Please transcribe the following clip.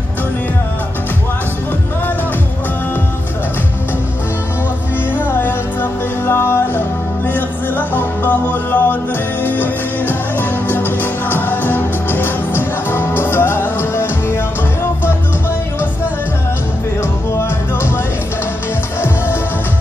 الدنيا وعشق ما له آخر، وفيها يلتقي العالم ليغسل حبه العذري. فأهلا يا ضيوف دبي وسهلا في ربوع دبي.